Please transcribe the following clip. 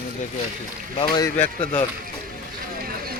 দেখে আসি। বাবা, এই ব্যাগটা ধর।